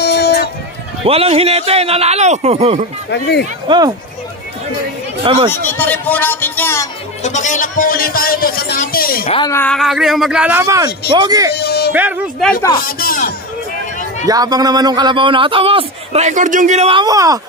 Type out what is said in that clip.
Walang hinete, nanalo. Oh. Ay, boss. Makikita rin po natin yan. Tumakailan po ulit tayo doon sa dati. Yan mga kaagri ang maglalaban. Pogi versus Delta. Yabang naman ng kalabaw na ito, boss. Record yung ginawa mo ah.